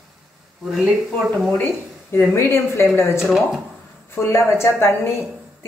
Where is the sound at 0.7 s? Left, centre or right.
Centre.